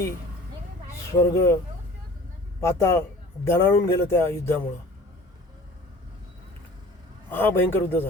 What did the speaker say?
स्वर्ग पाताळ दणाणून गेलं त्या युद्धामुळं. महाभयंकर युद्ध झालं.